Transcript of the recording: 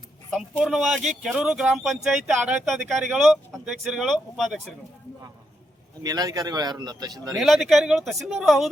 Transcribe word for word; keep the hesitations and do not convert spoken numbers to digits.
ಸಂಪೂರ್ಣವಾಗಿ ಕೆರೂರು ಗ್ರಾಮ ಪಂಚಾಯತ್ ಆಡಳಿತಾಧಿಕಾರಿಗಳು, ಅಧ್ಯಕ್ಷರುಗಳು, ಉಪಾಧ್ಯಕ್ಷರುಗಳು. ಮೇಲಾಧಿಕಾರಿಗಳು ಯಾರು? ತಹಶೀಲ್ದಾರ್? ಮೇಲಾಧಿಕಾರಿಗಳು ತಹಸೀಲ್ದಾರ್, ಹೌದು.